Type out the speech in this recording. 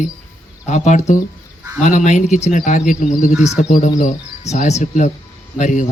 కాపాడుతూ మన మైండ్కి ఇచ్చిన టార్గెట్ను ముందుకు తీసుకుపోవడంలో సాయశక్తిలో మరి.